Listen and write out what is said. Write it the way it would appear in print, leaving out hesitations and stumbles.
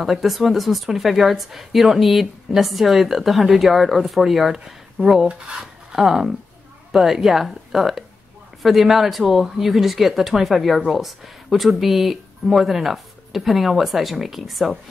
Like this one's 25 yards. You don't need necessarily the 100 yard or the 40 yard roll. But yeah, for the amount of tulle, you can just get the 25 yard rolls, which would be more than enough, depending on what size you're making. So.